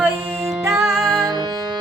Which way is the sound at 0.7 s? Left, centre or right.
Right.